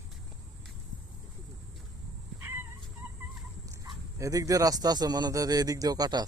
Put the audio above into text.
এদিক দিয়ে রাস্তা আছে, মানে এদিক দিয়েও কাটা।